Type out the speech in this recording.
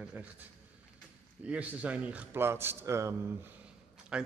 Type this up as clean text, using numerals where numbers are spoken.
Echt. De eerste zijn hier geplaatst eind.